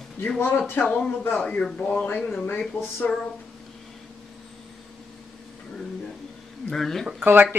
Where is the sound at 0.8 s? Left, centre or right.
Left.